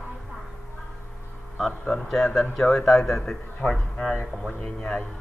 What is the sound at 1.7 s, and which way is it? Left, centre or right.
Speech, centre.